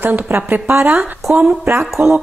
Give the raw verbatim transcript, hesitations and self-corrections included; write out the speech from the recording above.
Tanto para preparar como para colocar.